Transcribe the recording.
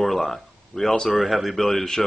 Doorlock. We also have the ability to show